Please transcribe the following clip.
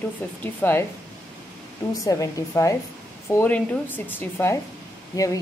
Into 55, 275, 4 into 65, here we